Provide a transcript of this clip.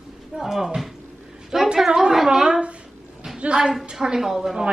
Oh. Don't turn all of them off. Just I'm turning all of them off.